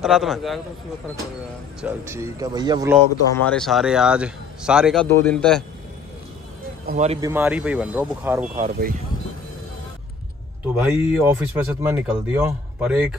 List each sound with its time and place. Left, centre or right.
0.0 s speech: centre
1.8 s a man's voice: centre
3.3 s speech: centre
6.9 s speech: right
7.2 s speech: centre
8.5 s speech: right
10.8 s a man's voice: centre